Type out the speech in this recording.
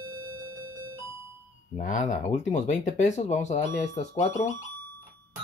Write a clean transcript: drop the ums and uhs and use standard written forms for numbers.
Nada. Últimos 20 pesos. Vamos a darle a estas 4.